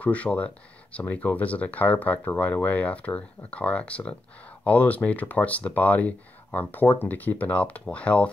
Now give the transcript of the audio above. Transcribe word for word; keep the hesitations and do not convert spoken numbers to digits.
Crucial that somebody go visit a chiropractor right away after a car accident. All those major parts of the body are important to keep in optimal health.